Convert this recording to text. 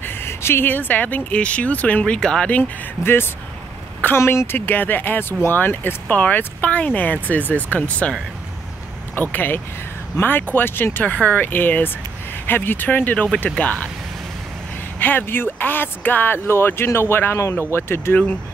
She is having issues in regarding this coming together as one as far as finances is concerned. Okay, my question to her is, have you turned it over to God? Have you asked God, Lord, you know what, I don't know what to do.